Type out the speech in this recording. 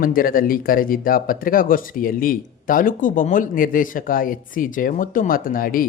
ಮಂದಿರದಲ್ಲಿ ಕರೆದಿದ್ದ ಪತ್ರಿಕಾಗೋಷ್ಠಿಯಲ್ಲಿ ತಾಲೂಕು ಬಮೂಲ್ ನಿರ್ದೇಶಕ ಎಚ್.ಸಿ. ಜಯಮುತ್ತು ಮಾತನಾಡಿ.